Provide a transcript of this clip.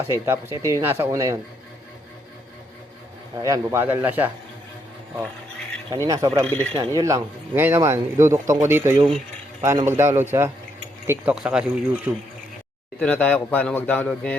Kasi tapos ito yung nasa una yon. Ayan, bumagal na siya. Oh. Kanina sobrang bilis na. Yun lang. Ngayon naman, iduduktong ko dito yung paano mag-download sa TikTok saka sa YouTube. Dito na tayo kung paano mag-download ngayon.